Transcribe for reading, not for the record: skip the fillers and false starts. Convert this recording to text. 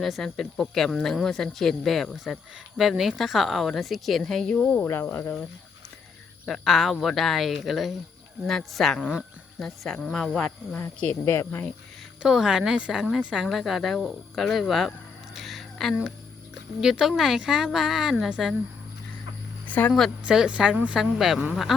ว่าซั่นเป็นโปรแกรมหนึ่งว่าซั่นเขียนแบบว่าซั่นแบบนี้ถ้าเขาเอานะสิเขียนให้อยู่เราเอาก็ อ้าวบ่ได้ก็เลย นัดสั่งมาวัดมาเขียนแบบให้ โทรหานายสังนายสังแล้วก็ได้ก็เลยว่า อัน อยู่ตรงไหนคะบ้านว่าซั่น สังว่าเจอสังแบมว่า